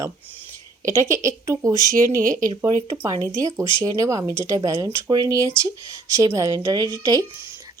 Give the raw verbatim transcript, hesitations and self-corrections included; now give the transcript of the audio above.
এটাকে একটু কষিয়ে নিয়ে এরপর একটু পানি দিয়ে কষিয়ে নেব। আমি যেটা ব্যালেন্স করে নিয়েছি সেই ব্যালেন্ডারেরটাই।